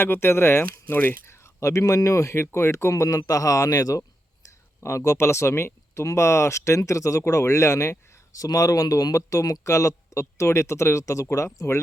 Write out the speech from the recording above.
ಆಗುತ್ತೆ ಅಂದರೆ ನೋಡಿ, ಅಭಿಮನ್ಯು ಹಿಡ್ಕೊಂಬಂದಂತಹ ಆನೆ ಅದು. ಗೋಪಾಲಸ್ವಾಮಿ ತುಂಬ ಸ್ಟ್ರೆಂತ್ ಇರ್ತದೆ ಕೂಡ, ಒಳ್ಳೆ ಆನೆ. ಸುಮಾರು ಒಂದು 9.75 10 ಅಡಿ ಹತ್ತತ್ರ ಇರುತ್ತೆ ಅದು ಕೂಡ ಒಳ್ಳೆ.